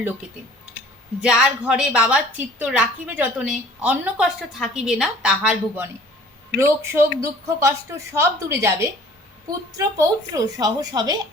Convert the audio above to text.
লোকেতে। যার ঘরে বাবার চিত্ত রাখিবে যতনে, অন্ন কষ্ট থাকিবে না তাহার ভুবনে। রোগ শোক দুঃখ কষ্ট সব দূরে যাবে, পুত্র পৌত্র সহ সবে।